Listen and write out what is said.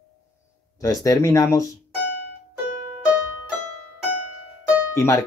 Entonces terminamos y marcamos.